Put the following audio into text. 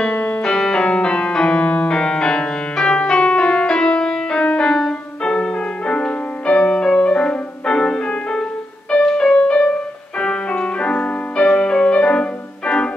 (no speech)